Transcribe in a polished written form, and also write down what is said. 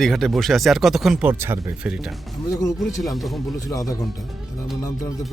ঘাটে বসে আছি, আর কতক্ষণ পর ছাড়বে ফেরিটা? আমরা যখন উপরে ছিলাম তখন বলেছিল আধা ঘন্টা, তাহলে আমরা নামতে নামতে।